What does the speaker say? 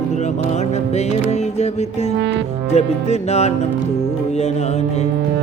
மதுரமான பெயரை ஜபித்து ஜபித்து நானும் தூயனானே.